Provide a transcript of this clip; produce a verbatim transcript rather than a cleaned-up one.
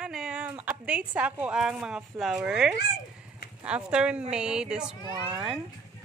Channel. Update sa ako ang mga flowers. After we made this one.